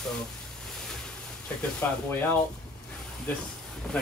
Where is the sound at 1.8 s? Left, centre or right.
Centre.